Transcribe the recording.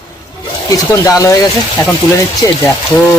কিছুক্ষণ জাল হয়ে গেছে, এখন তুলে নিচ্ছে। দেখো।